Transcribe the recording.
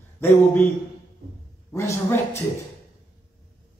They will be resurrected.